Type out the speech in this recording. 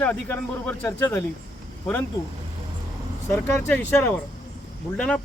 अधिकाऱ्यांबरोबर चर्चा झाली, परंतु सरकारच्या इशाऱ्यावर बुलढाणा.